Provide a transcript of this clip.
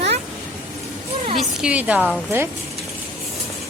Bisküvi de aldık.